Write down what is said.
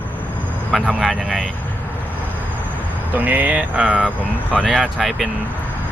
มันทำงานยังไง ตรงนี้ผมขออนุญาตใช้เป็น